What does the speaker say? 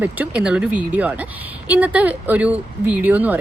പറ്റും എന്നുള്ളൊരു വീഡിയോ ആണ് ഇന്നത്തെ ഒരു വീഡിയോ എന്ന് പറയുന്നത്.